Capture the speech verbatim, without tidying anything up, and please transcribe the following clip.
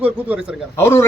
ಕೂತ್ಕೋರಿ sir ಹಂಗಾರೆ. ಅವರು.